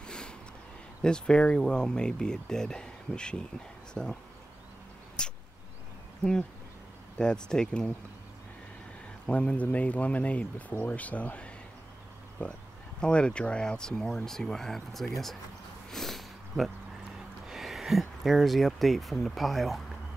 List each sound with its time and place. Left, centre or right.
0.0 s a sound: centre
1.0 s speech: centre
5.2 s a sound: centre
7.2 s speech: centre
9.2 s speech: centre
10.7 s speech: left
11.0 s speech: left; by 15.3 s centre
15.9 s a sound: centre
17.5 s speech: centre